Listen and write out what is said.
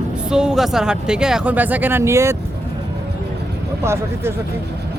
চৌগাছার হাট থেকে। এখন বেচা কেনা নিয়ে 62 63।